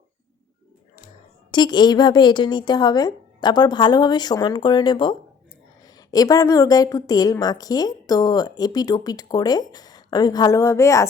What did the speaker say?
ঠিক এইভাবে এঁটে নিতে হবে। তারপর ভালোভাবে সমান করে নেব। এবার আমি ওর গায়ে একটু তেল মাখিয়ে তো এপিট ওপিট করে আমি ভালোভাবে।